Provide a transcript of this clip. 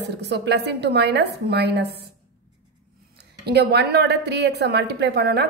இருக்குது. So plus into minus minus. இங்கே 1ஓட 3x multiply பண்ணோன்னா.